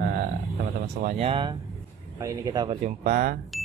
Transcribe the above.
Teman-teman semuanya, kali ini kita berjumpa.